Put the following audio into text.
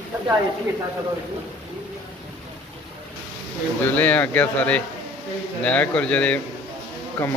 جلے آں اگے سارے نیک اور جڑے۔